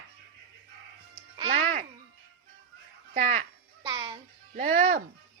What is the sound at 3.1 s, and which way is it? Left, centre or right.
Speech, right.